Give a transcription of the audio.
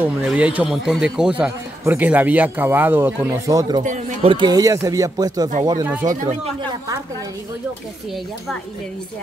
Me había hecho un montón de cosas porque la había acabado con nosotros, porque ella se había puesto de favor de nosotros. No me entendió la parte, le digo yo que si ella va y le dice